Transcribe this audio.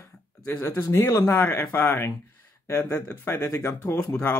Het is een hele nare ervaring. En het feit dat ik dan troost moet halen.